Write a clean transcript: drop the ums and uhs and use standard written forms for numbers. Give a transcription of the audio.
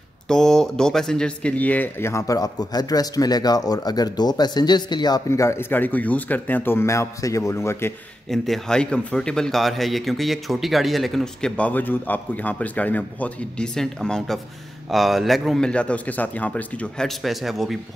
तो दो पैसेंजर्स के लिए यहाँ पर आपको हेड रेस्ट मिलेगा और अगर दो पैसेंजर्स के लिए आप इस गाड़ी को यूज़ करते हैं तो मैं आपसे ये बोलूँगा कि इंतहाई कंफर्टेबल कार है ये, क्योंकि ये एक छोटी गाड़ी है लेकिन उसके बावजूद आपको यहाँ पर इस गाड़ी में बहुत ही decent amount of leg room मिल जाता है। उसके साथ यहाँ पर इसकी जो हेड स्पेस है वो भी।